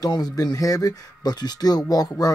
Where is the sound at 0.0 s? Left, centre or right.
Left.